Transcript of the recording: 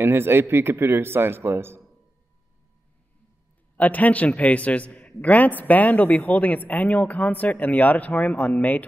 In his AP Computer Science class. Attention Pacers, Grant's band will be holding its annual concert in the auditorium on May